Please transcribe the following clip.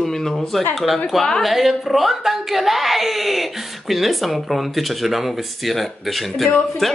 Luminoso, eccola qua, lei è pronta anche lei! Quindi noi siamo pronti, cioè ci dobbiamo vestire decentemente. Devo finire.